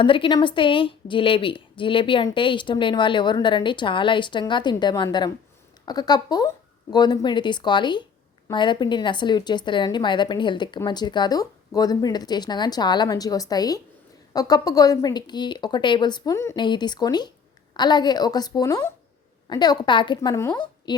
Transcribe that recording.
అందరికీ నమస్తే. జిలేబీ అంటే ఇష్టం లేని వాళ్ళు ఎవరు ఉండరండి, చాలా ఇష్టంగా తింటాము అందరం. ఒక కప్పు గోధుమ పిండి తీసుకోవాలి. మైదా పిండి నేను అస్సలు యూజ్ చేస్తలేనండి, మైదా పిండి హెల్త్కి మంచిది కాదు. గోధుమ పిండితో చేసినా కానీ చాలా మంచిగా వస్తాయి. ఒక కప్పు గోధుమ పిండికి ఒక టేబుల్ స్పూన్ నెయ్యి తీసుకొని, అలాగే ఒక స్పూను అంటే ఒక ప్యాకెట్ మనము ఈ